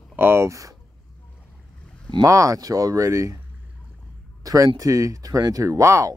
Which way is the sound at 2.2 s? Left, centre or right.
Right.